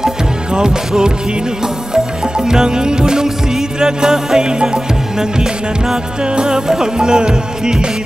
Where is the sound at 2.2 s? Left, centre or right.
Centre.